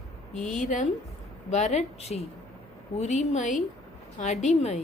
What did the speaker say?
ஈரம், வறட்சி, உரிமை, அடிமை.